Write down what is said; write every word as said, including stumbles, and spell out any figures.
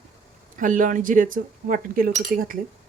हल्लं आणि जिऱ्याचं वाटण केलं होतं ते घातले.